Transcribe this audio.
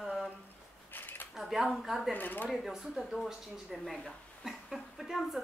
Avea un card de memorie de 125 de mega. Puteam să